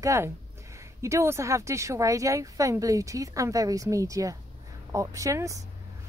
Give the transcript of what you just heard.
Go. You do also have digital radio, phone Bluetooth and various media options.